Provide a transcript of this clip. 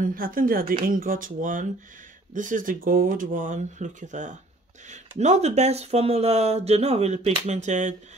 I think they are the ingot one. This is the gold one. Look at that. Not the best formula. They're not really pigmented.